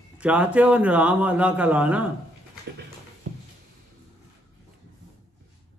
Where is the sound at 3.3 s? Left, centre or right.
Right.